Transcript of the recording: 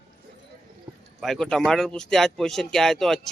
भाई को टमाटर पूछते आज पोजीशन क्या है, तो अच्छी।